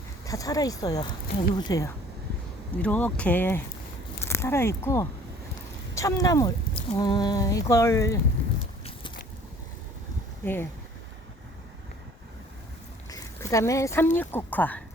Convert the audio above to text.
다 살아있어요. 여기 보세요. 이렇게 살아있고, 참나물, 이걸, 예. 그 다음에 삼잎국화.